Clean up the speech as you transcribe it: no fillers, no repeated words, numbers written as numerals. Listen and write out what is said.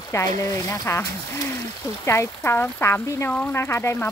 ใจเลยนะคะ ถูกใจสามพี่น้องนะคะ ได้มา